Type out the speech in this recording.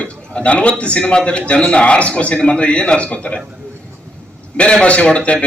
40 ಸಿನಿಮಾದಲ್ಲಿ ಜನನ ಆರಿಸ್ಕೋ ಸಿನಿಮಾ ಅಂದ್ರೆ ಏನ್ ಆರಿಸ್ಕೋತಾರೆ? ಬೇರೆ ಭಾಷೆ ಓಡುತ್ತೆ.